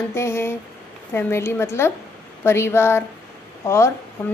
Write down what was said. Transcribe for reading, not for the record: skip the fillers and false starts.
जानते हैं फैमिली मतलब परिवार, और हम।